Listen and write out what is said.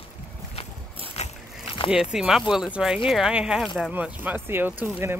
Yeah, see, my bullets right here. I ain't have that much. My CO2 been in